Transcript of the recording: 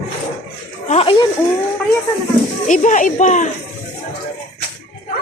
Ah, ayan, oh. Parehas na. Iba, iba.